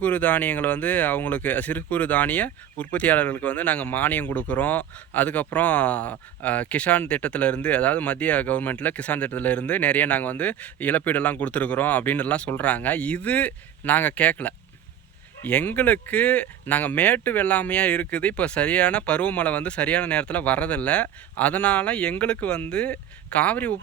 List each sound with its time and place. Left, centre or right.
0.0 s speech: centre